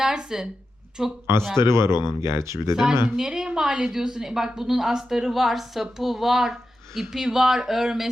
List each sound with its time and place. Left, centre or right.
0.0 s a woman's voice: centre
1.5 s speech: right
3.2 s a woman's voice: centre